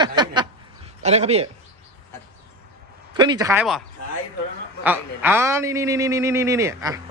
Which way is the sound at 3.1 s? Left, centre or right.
Centre.